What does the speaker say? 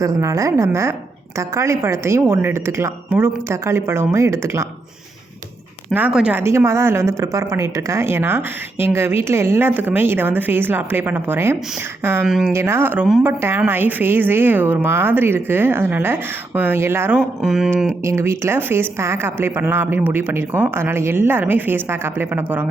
இருக்கிறதுனால நம்ம தக்காளி பழத்தையும் ஒன்று எடுத்துக்கலாம். முழு தக்காளி பழமுமே எடுத்துக்கலாம். நான் கொஞ்சம் அதிகமாக தான் அதில் வந்து ப்ரிப்பேர் பண்ணிகிட்ருக்கேன். ஏன்னா எங்கள் வீட்டில் எல்லாத்துக்குமே இதை வந்து ஃபேஸில் அப்ளை பண்ண போகிறேன். ஏன்னா ரொம்ப டேன் ஆகி ஃபேஸே ஒரு மாதிரி இருக்குது. அதனால் எல்லோரும் எங்கள் வீட்டில் face pack apply பண்ணலாம் அப்படின்னு முடிவு பண்ணியிருக்கோம். அதனால் எல்லாருமே face pack apply பண்ண போகிறோங்க.